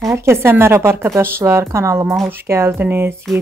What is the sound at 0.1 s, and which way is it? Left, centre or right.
A woman's voice, right.